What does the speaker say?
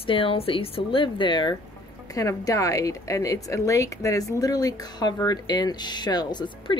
Snails that used to live there kind of died, and it's a lake that is literally covered in shells. It's pretty